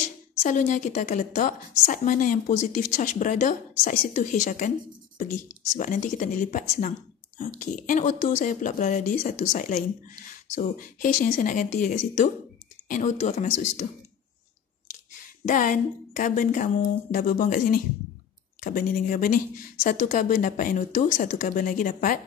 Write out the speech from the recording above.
Selalunya kita akan letak side mana yang positive charge berada, side situ H akan pergi. Sebab nanti kita nak lipat senang. Okey, NO2 saya pula berada di satu side lain. So, H yang saya nak ganti dekat situ, NO2 akan masuk situ. Dan karbon kamu double bond kat sini. Karbon ni dengan karbon ni. Satu karbon dapat NO2, satu karbon lagi dapat.